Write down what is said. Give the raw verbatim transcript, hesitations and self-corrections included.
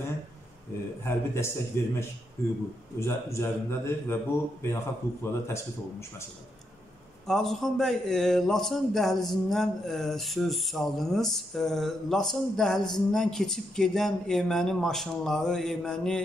Hərbi dəstək vermək hüququ üzərindədir və bu beynəlxalq hüquqlarda təsbit olunmuş məsələdir. Arzuxan bəy, Laçın dəhlizindən söz saldınız. Laçın dəhlizindən keçib gedən erməni maşınları, erməni